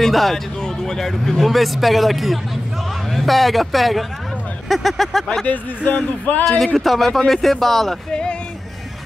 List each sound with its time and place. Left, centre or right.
0.0 s speech: centre
5.9 s speech: left
6.6 s speech: centre
8.1 s speech: centre